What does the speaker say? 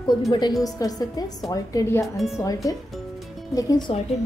कोई भी butter use कर सकते हैं, सॉल्टेड या अनसॉल्टेड, लेकिन सॉल्टेड।